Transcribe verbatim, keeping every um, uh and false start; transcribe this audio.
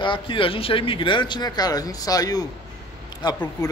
Aqui, a gente é imigrante, né, cara? A gente saiu à procura.